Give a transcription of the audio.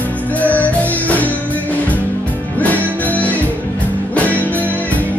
Stay with me, with me, with me.